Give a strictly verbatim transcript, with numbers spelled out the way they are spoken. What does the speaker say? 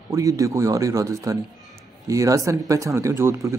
और ये देखो यार, ये राजस्थानी, ये राजस्थान की पहचान होती है जोधपुर की।